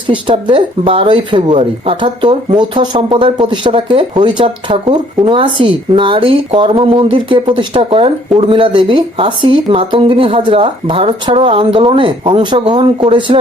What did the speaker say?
খ্রিস্টাব্দে 12ই ফেব্রুয়ারি। 78 মতুয়া সম্প্রদায়ের প্রতিষ্ঠাতাকে হরিচাঁদ ঠাকুর। 79 নারী কর্ম মন্দির কে প্রতিষ্ঠা করেন? উর্মিলা দেবী। 80 মাতঙ্গিনী হাজরা ভারত ছাড়ো আন্দোলনে অংশগ্রহণ করেছিলেন।